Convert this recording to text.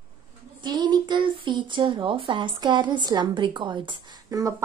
Clinical feature of Ascaris lumbricoides. நம்ம